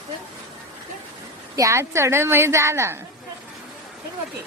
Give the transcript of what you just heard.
त्या चढण म्हणजे झाला.